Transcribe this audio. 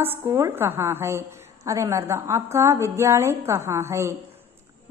School கஹா high. அதே மாதிரி தான் ஆப்கா வித்யாலய் கஹா ஹை.